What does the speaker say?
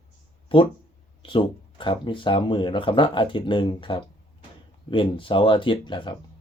พุธ ศุกร์ครับ มี 3 มื้อเนาะครับเนาะ อาทิตย์หนึ่งครับ เว้นเสาร์อาทิตย์นะครับ